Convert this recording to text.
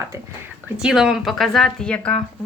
Хотіла вам показати, яка.